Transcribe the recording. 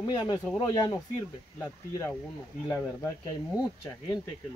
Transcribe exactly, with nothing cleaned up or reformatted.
Comida me sobró, ya no sirve, la tira uno. Y la verdad que hay mucha gente que lo